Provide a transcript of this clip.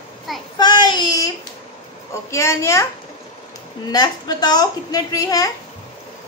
5। 5। Okay Anya, next बताओ कितने tree हैं?